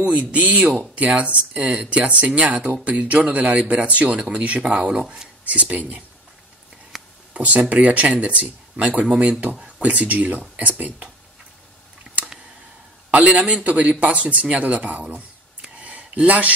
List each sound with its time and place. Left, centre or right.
0.3 s speech: right; by 5.3 s centre
5.4 s speech: right
6.9 s a sound: centre
7.3 s speech: right
13.1 s speech: right
13.7 s speech: right
15.8 s a sound: right